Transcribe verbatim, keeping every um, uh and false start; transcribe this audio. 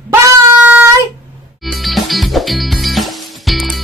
Bye!